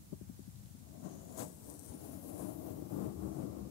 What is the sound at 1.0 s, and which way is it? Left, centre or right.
Train, left.